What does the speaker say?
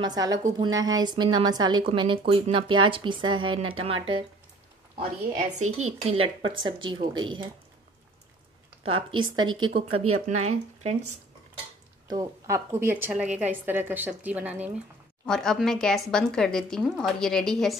मसाला को भुना है, इसमें ना मसाले को मैंने कोई ना प्याज पीसा है ना टमाटर, और ये ऐसे ही इतनी लटपट सब्जी हो गई है। तो आप इस तरीके को कभी अपनाएं फ्रेंड्स, तो आपको भी अच्छा लगेगा इस तरह का सब्जी बनाने में। और अब मैं गैस बंद कर देती हूँ और ये रेडी है।